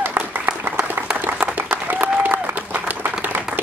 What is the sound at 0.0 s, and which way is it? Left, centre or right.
Applause, right.